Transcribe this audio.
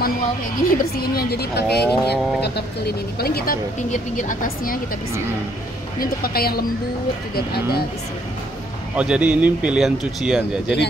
Manual kayak gini bersihinnya, jadi pakai ini ya, pakai Top Clean ini. Paling kita pinggir-pinggir atasnya kita bersihin. Ini untuk pakaian lembut juga ada di sini. Oh, jadi ini pilihan cucian ya. Jadi